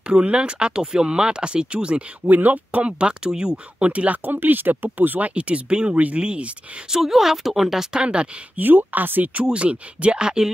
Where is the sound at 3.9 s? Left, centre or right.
Right.